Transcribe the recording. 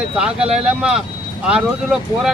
చాకలి ఐలమ్మ ఆ రోజుల్లో పోరాటం.